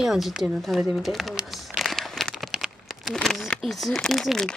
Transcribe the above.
味っていうのを食べてみたいと思います。泉。